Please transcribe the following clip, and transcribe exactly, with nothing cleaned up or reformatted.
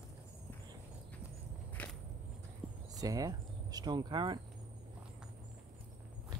There, strong current.